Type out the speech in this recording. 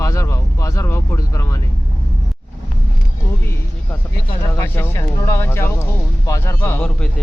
बाजारभाव पुढीलप्रमाणे. कोबी 1596 आवक होऊन बाजारभाव 100 रुपये ते.